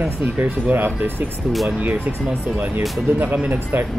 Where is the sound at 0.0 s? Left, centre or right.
Right.